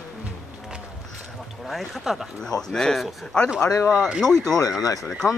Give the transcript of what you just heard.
捉え方だ。そうですね。そうそうそう。あれでもあれはノーヒットノーランはないですよね。完